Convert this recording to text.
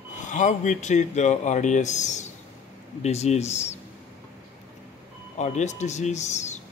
How we treat the RDS disease? RDS disease.